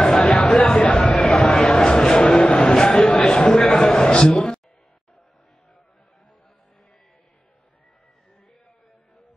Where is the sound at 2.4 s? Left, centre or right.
Left.